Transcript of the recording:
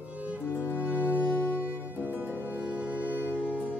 (no speech)